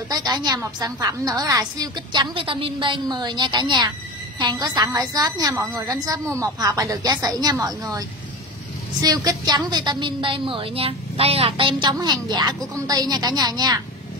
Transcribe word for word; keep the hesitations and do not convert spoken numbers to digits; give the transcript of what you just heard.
Tới cả nhà một sản phẩm nữa là siêu kích trắng vitamin B mười nha cả nhà. Hàng có sẵn ở shop nha mọi người, đến shop mua một hộp là được giá sỉ nha mọi người. Siêu kích trắng vitamin B mười nha. Đây là tem chống hàng giả của công ty nha cả nhà nha.